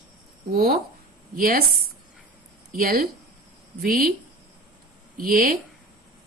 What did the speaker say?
O S L V A.